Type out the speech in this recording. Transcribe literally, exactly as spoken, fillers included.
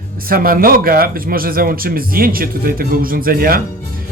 Sama noga, być może załączymy zdjęcie tutaj tego urządzenia.